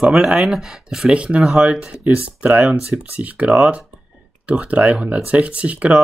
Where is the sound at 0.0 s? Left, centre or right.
Centre.